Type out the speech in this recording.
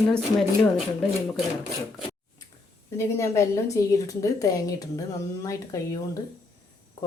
നല്ലൊരു സ്മെല്ല് വന്നിട്ടുണ്ട്. നമുക്കിത് ഇറക്കി വെക്കാം. ഇതിലേക്ക് ഞാൻ വെല്ലം ചീകിയിട്ടുണ്ട്, തേങ്ങയിട്ടുണ്ട്. നന്നായിട്ട് കൈ കൊണ്ട്.